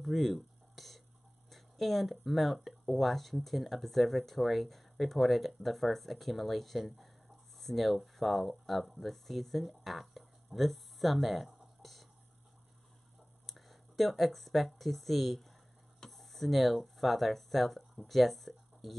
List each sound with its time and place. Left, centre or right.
0.0 s a sound: centre
1.5 s speech: centre
13.5 s speech: centre